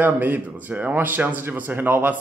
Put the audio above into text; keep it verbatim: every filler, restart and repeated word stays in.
Você, é uma chance de você renovar.